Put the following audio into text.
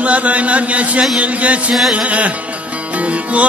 Aylar geçe, yıl geçe. Uyku.